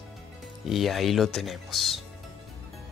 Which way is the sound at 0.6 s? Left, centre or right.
Centre.